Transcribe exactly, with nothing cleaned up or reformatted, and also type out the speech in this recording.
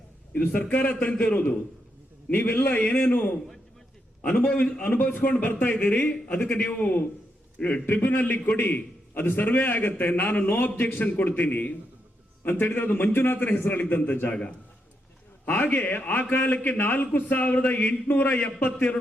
ಇದು ಸರ್ಕಾರ ತಂದಿರೋದು. ನೀವೆಲ್ಲ ಏನೇನು ಅನುಭವಿ ಅನುಭವಿಸ್ಕೊಂಡು ಬರ್ತಾ ಇದ್ದೀರಿ, ಅದಕ್ಕೆ ನೀವು ಟ್ರಿಬ್ಯುನಲ್ ಕೊಡಿ, ಅದು ಸರ್ವೆ ಆಗತ್ತೆ, ನಾನು ನೋ ಅಬ್ಜೆಕ್ಷನ್ ಕೊಡ್ತೀನಿ ಅಂತ ಹೇಳಿದ್ರೆ ಅದು ಮಂಜುನಾಥನ ಹೆಸರಲ್ಲಿದ್ದಂಥ ಜಾಗ. ಹಾಗೆ ಆ ಕಾಲಕ್ಕೆ ನಾಲ್ಕು ಸಾವಿರದ ಎಂಟುನೂರ ಎಪ್ಪತ್ತೆರಡು.